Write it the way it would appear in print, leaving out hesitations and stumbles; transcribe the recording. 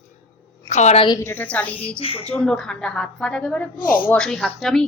খাওয়ার আগে হিটারটা চালিয়ে দিয়েছি, প্রচণ্ড ঠান্ডা, হাত ফাত একেবারে পুরো অবশ। ওই হাতটা আমি।